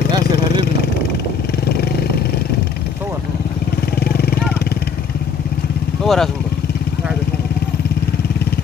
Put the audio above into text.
ياسر هربنا. صور صور يا سنبل. قاعد أصور.